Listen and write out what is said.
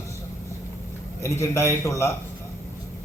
എനിക്കുണ്ടായിട്ടുള്ള.